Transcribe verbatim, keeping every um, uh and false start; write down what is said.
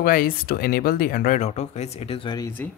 Guys, to enable the Android Auto, guys, it is very easy.